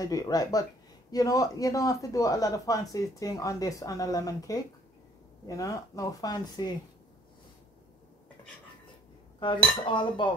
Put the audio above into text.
I do it right. But you know, you don't have to do a lot of fancy thing on this, on a lemon cake. You know, no fancy, because it's all about.